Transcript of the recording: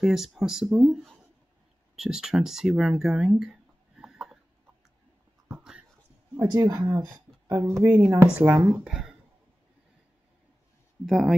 As possible. Just trying to see where I'm going. I do have a really nice lamp that I